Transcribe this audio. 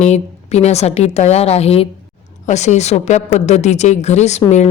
पिण्यासाठी तयार आहेत. असे सोप्या पद्धतीचे घरीच मिळणार.